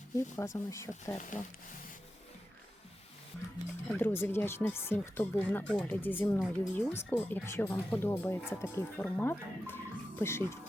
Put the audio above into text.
І вказано, що тепло. Друзі, вдячна всім, хто був на огляді зі мною в Юску. Якщо вам подобається такий формат, пишіть в